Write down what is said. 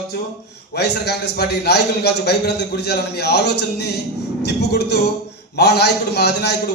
కావచ్చు, వైఎస్ఆర్ కాంగ్రెస్ పార్టీ నాయకులను కావచ్చు, భయభ్రాంతులకు గురి చేయాలని మీ ఆలోచనని తిప్పుకొడుతూ మా నాయకుడు, మా అధినాయకుడు.